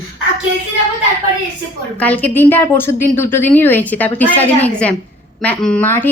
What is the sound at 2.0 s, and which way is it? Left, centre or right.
A woman's voice, centre.